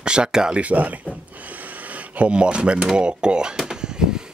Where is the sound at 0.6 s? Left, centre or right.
Right.